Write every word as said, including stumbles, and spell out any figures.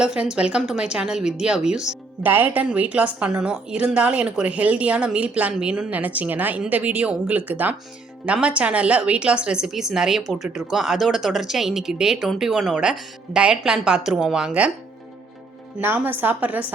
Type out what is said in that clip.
Hello friends, welcome to my channel Vidya Views. Diet and weight loss பண்ணணும், இருந்தாலும் எனக்கு ஒரு ஹெல்த்தியான மீல் பிளான் வேணும்னு நினச்சிங்கன்னா இந்த வீடியோ உங்களுக்கு தான். நம்ம சேனலில் weight loss recipes நிறைய போட்டுட்ருக்கோம். அதோட தொடர்ச்சியாக இன்றைக்கி டே டுவெண்ட்டி ஒனோட டயட் பிளான் பார்த்துருவோம் வாங்க. நாம் சாப்பிட்ற.